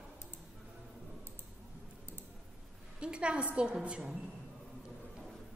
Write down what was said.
Ինքնահսկողություն։